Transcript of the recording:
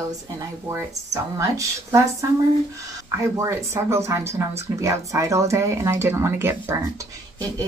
And I wore it so much last summer. I wore it several times when I was going to be outside all day and I didn't want to get burnt. It